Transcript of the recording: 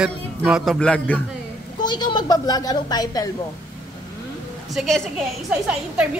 Motovlog. Kung ikaw magbablog, anong title mo? Sige, sige. Isa-isa interview.